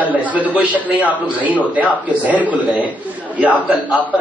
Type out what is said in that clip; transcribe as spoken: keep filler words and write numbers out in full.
इसमें तो कोई शक नहीं है, आप लोग ज़हीन होते हैं, आपके जहन खुल गए हैं, ये आपका आप पर।